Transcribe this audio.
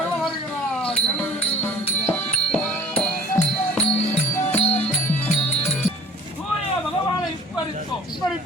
வருகிறார்கள். சூரிய பகவானை விஸ்மரித்தோம்.